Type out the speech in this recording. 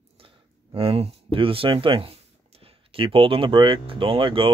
And do the same thing. Keep holding the brake, don't let go.